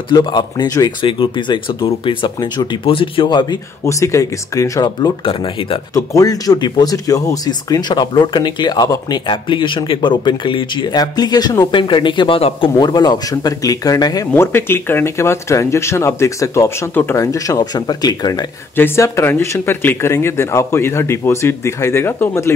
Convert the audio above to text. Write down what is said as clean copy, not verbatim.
मतलब आपने जो 101 रुपीज 102 रुपीज आपने जो डिपॉजिट किया हो अभी उसी का एक स्क्रीनशॉट अपलोड करना है इधर। तो गोल्ड जो डिपॉजिट किया हो उसी स्क्रीनशॉट अपलोड करने के लिए आप अपने एप्लीकेशन को एक बार ओपन कर लीजिए। एप्लीकेशन ओपन करने के बाद आपको मोर वाला ऑप्शन पर क्लिक करना है। मोर पे क्लिक करने के बाद ट्रांजेक्शन आप देख सकते हो ऑप्शन, तो ट्रांजेक्शन ऑप्शन पर क्लिक करना है। जैसे आप ट्रांजेक्शन पर क्लिक करेंगे then आपको इधर डिपॉजिट दिखाई देगा, तो मतलब